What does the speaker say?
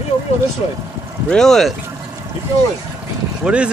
Reel, reel this way. Reel it. Keep going. What is